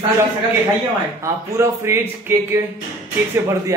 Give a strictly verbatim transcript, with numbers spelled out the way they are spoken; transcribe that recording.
शक्ल दिखाइए हमारे। हाँ, पूरा फ्रिज केक के केक से भर दिया।